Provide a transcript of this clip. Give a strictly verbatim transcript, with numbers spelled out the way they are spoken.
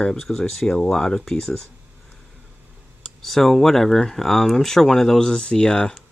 Crabs, because I see a lot of pieces. So whatever. Um, I'm sure one of those is the uh,